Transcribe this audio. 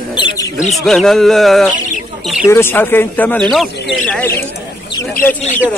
بالنسبة هنا ال perruche شحال كاين الثمن هنا؟ كاين عادي من 30 درهم.